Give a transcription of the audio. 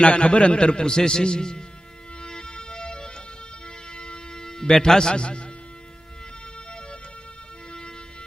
ખબર અંતર પૂછે છે, બેઠા છે.